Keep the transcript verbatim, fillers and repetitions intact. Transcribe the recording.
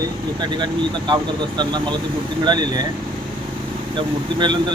एका ठिकाणी मी इथं काम करत असताना मला ती मूर्ती मिळालेली आहे. त्या मूर्ती मिळाल्यानंतर.